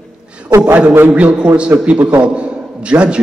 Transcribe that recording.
Oh, by the way, real courts have people called judges.